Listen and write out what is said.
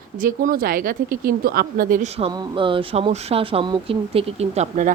যে কোনো জায়গা থেকে কিন্তু আপনাদের সমস্যা সম্মুখীন থেকে কিন্তু আপনারা।